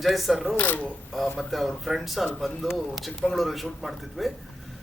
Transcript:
Vijay sir ಮತ್ತೆ ಅವ್ರ friends ಅಲ್ಲಿ ಬಂದು ಚಿಕ್ಕಮಗಳೂರಲ್ಲಿ ಶೂಟ್ ಮಾಡ್ತಿದ್ವಿ.